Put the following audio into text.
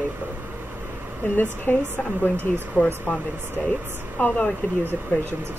Vapor. In this case, I'm going to use corresponding states, although I could use equations of